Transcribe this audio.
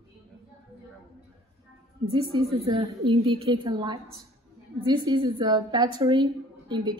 This is the indicator light. This is the battery indicator.